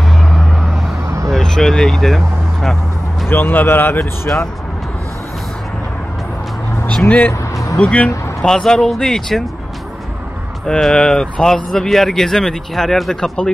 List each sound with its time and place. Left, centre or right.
0.0 s vehicle: centre
3.3 s speech: left
7.1 s speech: centre
10.8 s speech: centre